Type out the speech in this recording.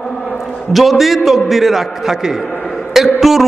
যদি তকদিরে রাখ থাকে একটু।